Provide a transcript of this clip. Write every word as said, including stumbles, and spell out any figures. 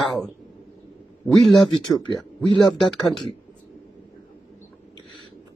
We love Ethiopia. We love that country.